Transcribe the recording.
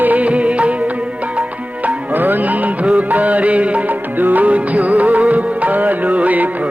অন্ধকারে দু চোখ আলোয়।